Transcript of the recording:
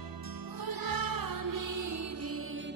खुदा मेरी।